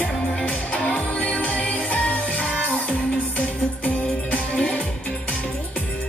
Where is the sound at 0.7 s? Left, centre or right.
Left.